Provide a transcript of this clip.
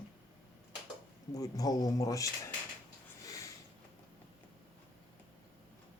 Будуть голову морочити.